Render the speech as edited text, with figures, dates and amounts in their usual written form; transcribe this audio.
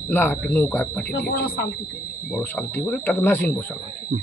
না, একটা নৌকা পাঠিয়ে দিয়েছে, বড় সালতি করে, তাতে মেশিন বসানো আছে।